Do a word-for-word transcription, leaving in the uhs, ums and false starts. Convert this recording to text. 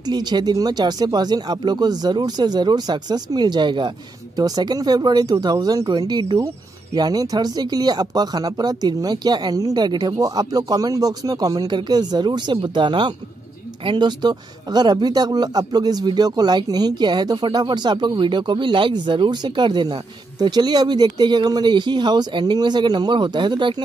छः दिन में चार से पाँच दिन आप लोग को ज़रूर से ज़रूर सक्सेस मिल जाएगा। तो second February two thousand twenty two यानी थर्सडे के लिए आपका खानापारा तीन में क्या एंडिंग टारगेट है वो आप लोग कमेंट बॉक्स में कमेंट करके ज़रूर से बताना। एंड दोस्तों अगर अभी तक आप लोग इस वीडियो को लाइक नहीं किया है तो फटाफट से आप लोग वीडियो को भी लाइक ज़रूर से कर देना। तो चलिए अभी देखते हैं कि अगर मेरे यही हाउस एंडिंग में से अगर नंबर होता है तो डायरेक्ट।